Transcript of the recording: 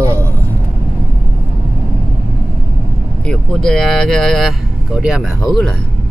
哎呦，过得个搞得还蛮好了。